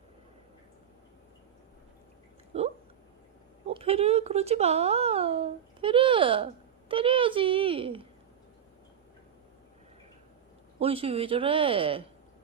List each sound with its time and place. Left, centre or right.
2.5 s a sound: right
3.7 s speech: right
10.8 s speech: centre